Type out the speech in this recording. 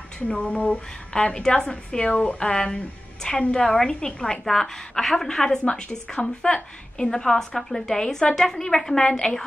To normal. It doesn't feel tender or anything like that. I haven't had as much discomfort in the past couple of days, so I definitely recommend a